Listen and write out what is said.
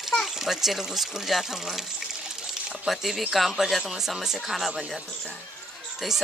बच्चे लोग स्कूल जात हुआ, पति भी काम पर जाता हुआ, समय से खाना बन जाता था। तो।